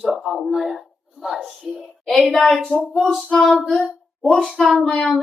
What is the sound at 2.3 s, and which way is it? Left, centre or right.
Speech, centre.